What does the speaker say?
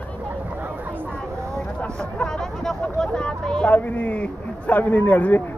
Sana sinakuha sa atin. Sabi ni Nelsie,